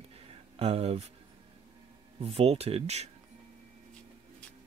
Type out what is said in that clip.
Of voltage.